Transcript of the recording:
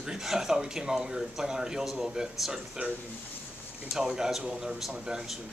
I thought we came out and we were playing on our heels a little bit, starting the third, and you can tell the guys were a little nervous on the bench. And